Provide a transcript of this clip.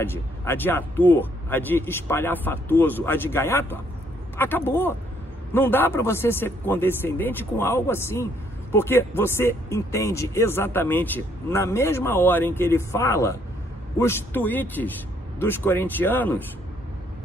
A de ator, a de espalhafatoso, a de gaiato, acabou. Não dá para você ser condescendente com algo assim, porque você entende exatamente na mesma hora em que ele fala os tweets dos corintianos.